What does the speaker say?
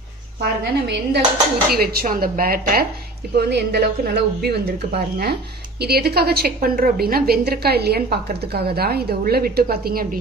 பாருங்க, நம்ம எந்த அளவுக்கு ஊற்றி வச்சோம் அந்த பேட்டர் இப்போ வந்து எந்த அளவுக்கு நல்லா உப்பி வந்திருக்கு பாருங்க. இது எதுக்காக செக் பண்றோம் அப்படின்னா வெந்திருக்கா இல்லையான்னு பாக்கிறதுக்காக தான். இதை உள்ள விட்டு பார்த்தீங்க.